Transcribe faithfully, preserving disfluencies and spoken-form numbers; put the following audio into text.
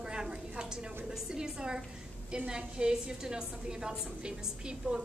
Grammar. You have to know where the cities are. In that case, you have to know something about some famous people.